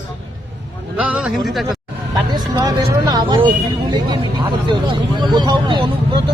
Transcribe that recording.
না না, হিন্দিতে। তাতে সুরাহা বেরোলো না, আবার বীরভূমে গিয়ে মিটিং করতে হচ্ছে। কোথাও কি অনুব্রত?